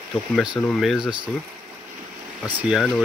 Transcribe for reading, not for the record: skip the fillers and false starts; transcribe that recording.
Tô começando um mês assim, passeando.